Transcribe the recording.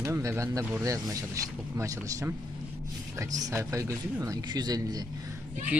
Ve ben de burada yazmaya çalıştım, okumaya çalıştım. Kaç sayfayı gözüküyor mu? 250.